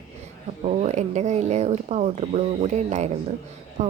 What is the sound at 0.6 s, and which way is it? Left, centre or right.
Speech, right.